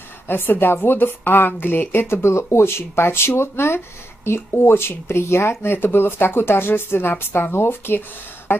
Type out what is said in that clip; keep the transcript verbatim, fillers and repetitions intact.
садоводов Англии. Это было очень почетно и очень приятно. Это было в такой торжественной обстановке.